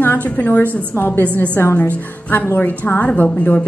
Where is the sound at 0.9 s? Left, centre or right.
Left.